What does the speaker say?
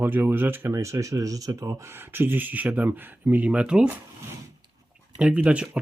Chodzi o łyżeczkę, najszerszej łyżeczce to 37 mm. Jak widać,